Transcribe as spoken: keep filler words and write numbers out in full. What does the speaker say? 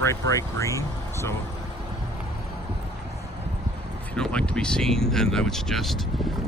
Bright, bright green. So if you don't like to be seen, then I would suggest